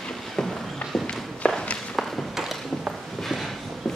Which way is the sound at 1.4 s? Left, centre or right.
Left.